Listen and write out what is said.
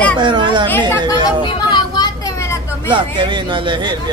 Pero ya mire, cuando fuimos a Guate me la tomé. La que vino a elegir.